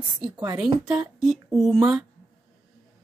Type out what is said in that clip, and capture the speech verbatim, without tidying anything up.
E quarenta e uma.